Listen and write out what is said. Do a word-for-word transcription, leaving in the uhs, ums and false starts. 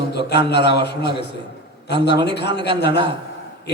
কান্নার আওয়াজ শোনা গেছে। কান্দা মানে খান কান্দা না।